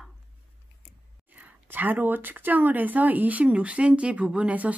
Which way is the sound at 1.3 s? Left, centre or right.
Right.